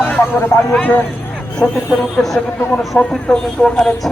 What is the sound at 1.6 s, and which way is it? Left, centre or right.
Speech, centre.